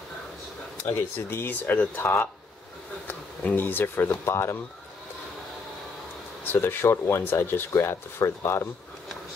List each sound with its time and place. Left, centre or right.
0.8 s speech: left
3.1 s speech: left
6.4 s speech: left